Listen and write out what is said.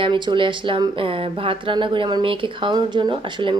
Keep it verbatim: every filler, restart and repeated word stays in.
আমি চলে আসলাম ভাত রান্না করে আমার মেয়েকে খাওয়ানোর জন্য। আসলে আমি